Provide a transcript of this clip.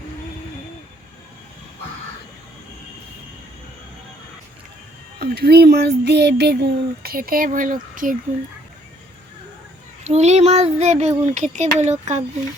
রুই মাছ দিয়ে বেগুন খেতে বলো কেগুন। রুই মাছ দিয়ে বেগুন খেতে বলো কাগুন।